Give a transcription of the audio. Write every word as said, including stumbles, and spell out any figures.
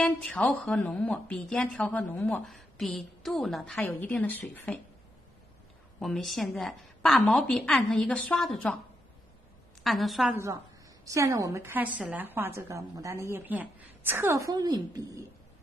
调和浓墨，笔尖调和浓墨，笔肚呢它有一定的水分。我们现在把毛笔按成一个刷子状，按成刷子状。现在我们开始来画这个牡丹的叶片，侧锋运笔。